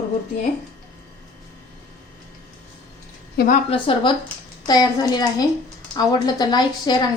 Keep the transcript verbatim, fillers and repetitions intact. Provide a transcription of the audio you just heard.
भरती आहे. हे बघा, आपलं सरबत तयार झालेलं आहे. आवडलं तर लाईक, शेअर आणि.